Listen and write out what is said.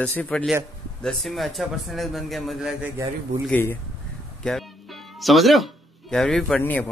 10वीं पढ़ लिया, 10वीं में अच्छा परसेंटेज बन गया, मुझे लगता है 11वीं भूल गई है। क्या समझ रहे हो? 11वीं पढ़नी है।